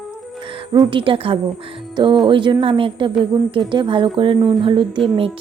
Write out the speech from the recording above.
রুটিটা খাবো। তো ওই জন্য আমি একটা বেগুন কেটে ভালো করে নুন হলুদ দিয়ে মেখে।